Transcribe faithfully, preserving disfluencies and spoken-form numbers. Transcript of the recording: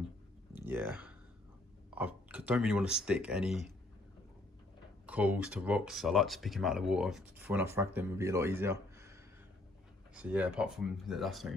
Yeah, I don't really want to stick any coils to rocks. I like to pick them out of the water. For when I frag them, would be a lot easier. So yeah, apart from that, that's something.